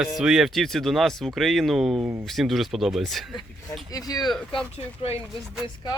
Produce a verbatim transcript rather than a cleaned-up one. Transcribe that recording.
Своїй автівці до нас в Україну, всім дуже сподобається. If you come to Ukraine with this car,